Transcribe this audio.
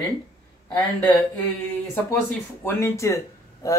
And suppose if 1 inch